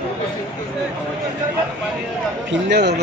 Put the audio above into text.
Pinda.